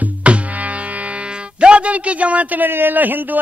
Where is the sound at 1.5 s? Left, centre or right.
Centre.